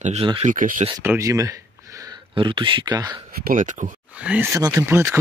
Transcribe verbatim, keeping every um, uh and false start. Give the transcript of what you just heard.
Także na chwilkę jeszcze sprawdzimy Rutusika w poletku. Jestem na tym poletku.